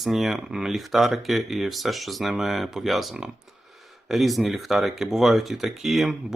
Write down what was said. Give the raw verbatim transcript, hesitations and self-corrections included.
Ліхтарики і все, що з ними пов'язано. Різні ліхтарики бувають і такі.